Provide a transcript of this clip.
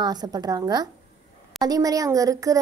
ஆசைப்படுறாங்க. அதே மாதிரி அங்கே இருக்கிற